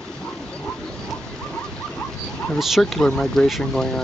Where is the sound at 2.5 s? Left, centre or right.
Centre.